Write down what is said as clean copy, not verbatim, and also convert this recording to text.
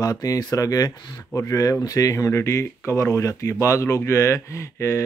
लगाते हैं इस तरह के, और जो है उनसे ह्यूमिडिटी कवर हो जाती है। बाज़ लोग जो है।